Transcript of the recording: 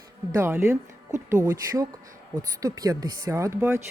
Далі куточок, от 150, бачу.